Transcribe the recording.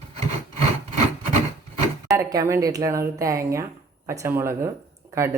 അരയ്ക്കാൻ വേണ്ടിയിട്ടുള്ളതാണ് ഒരു തേങ്ങ, പച്ചമുളക്, കടുക്.